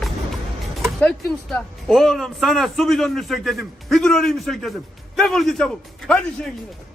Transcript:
Söktüm usta. Oğlum sana su bidonunu sök dedim. Hidroliğimi sök dedim. Defol git çabuk. Hadi işine gücüne.